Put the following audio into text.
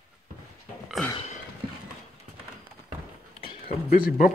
I'm busy bumping.